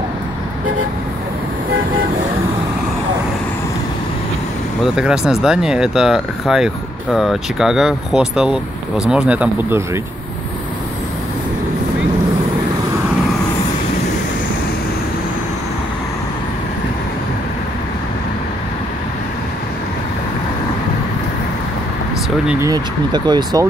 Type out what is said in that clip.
Вот это красное здание, это Хай Чикаго, хостел. Возможно, я там буду жить. Сегодня денечек не такой солнечный.